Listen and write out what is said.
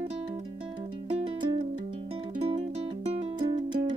(no speech)